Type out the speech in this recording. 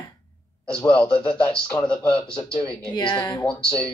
As well. That's kind of the purpose of doing it, is that you want to.